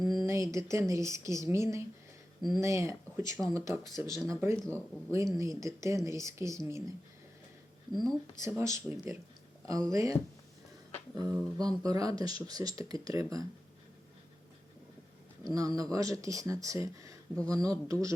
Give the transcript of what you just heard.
Не йдете на різкі зміни, не, хоч вам отак все вже набридло, ви не йдете на різкі зміни. Ну, це ваш вибір. Але вам порада, що все ж таки треба наважитись на це, бо воно дуже.